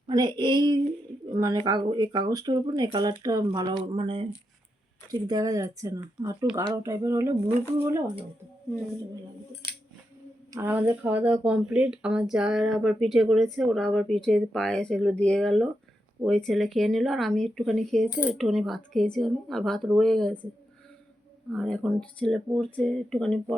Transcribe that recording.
মানে এই মানে এই কাগজটার উপর না এই কালারটা ভালো মানে ঠিক দেখা যাচ্ছে না, আর একটু গাঢ় টাইপের হলে, ব্লু টু হলে ভালো হতো, চকচকে লাগতো। আর আমাদের খাওয়া দাওয়া কমপ্লিট। আমার যা আবার পিঠে করেছে, ওরা আবার পিঠে পায়েস এগুলো দিয়ে গেল। ওই ছেলে খেয়ে নিল, আর আমি একটুখানি খেয়েছি, একটুখানি ভাত খেয়েছি আমি, আর ভাত রয়ে গেছে। আর এখন ছেলে পড়ছে একটুখানি।